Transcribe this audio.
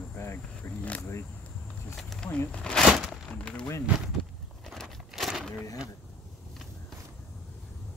The bag pretty easily. Just fling it into the wind. And there you have it.